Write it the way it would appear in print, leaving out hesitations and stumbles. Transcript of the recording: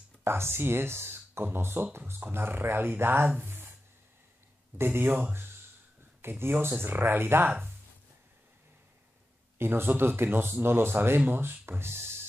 Así es con nosotros, con la realidad de Dios, que Dios es realidad. Y nosotros que no lo sabemos, pues.